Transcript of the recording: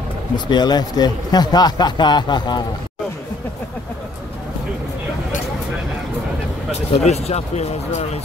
Must be a lefty. So this chap here as well is